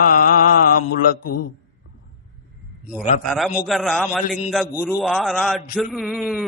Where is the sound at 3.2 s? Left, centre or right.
Centre.